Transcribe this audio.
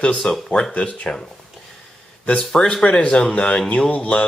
To support this channel. This first part is on the new